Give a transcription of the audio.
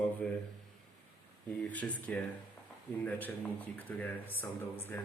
I wszystkie inne czynniki, które są do uwzględnienia.